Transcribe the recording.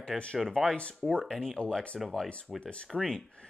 Echo Show device or any Alexa device with a screen.